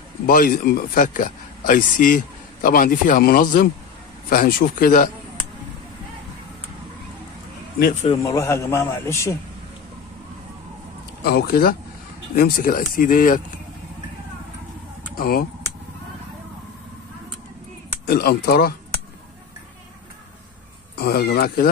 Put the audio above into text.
بايظ فكه IC. طبعا دي فيها منظم، فهنشوف كده. نقفل المروحة يا جماعة معلش اهو كده، نمسك ال IC ديت اهو، القنطرة اهو يا جماعة كده.